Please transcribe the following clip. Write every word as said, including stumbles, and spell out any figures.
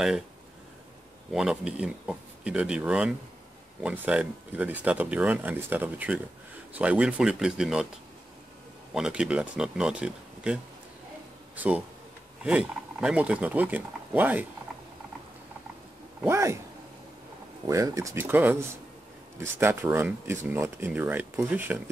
One of the in of either the run, one side, either the start of the run and the start of the trigger. So I willfully place the nut on a cable that's not knotted. Okay. So hey, my motor is not working. Why? Why? Well, it's because the start run is not in the right position.